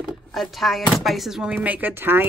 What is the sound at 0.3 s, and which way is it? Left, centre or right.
Speech, centre.